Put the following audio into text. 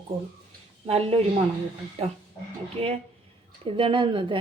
നല്ലൊരു മണം കിട്ടും കേട്ടോ. ഓക്കെ, ഇതാണ് ഇന്നത്തെ.